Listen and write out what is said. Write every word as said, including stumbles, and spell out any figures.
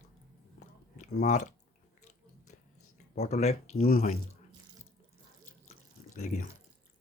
মার পটলে নুন হয়নি, দেখি।